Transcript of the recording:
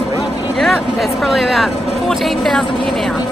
Yeah, there's probably about 14,000 here now.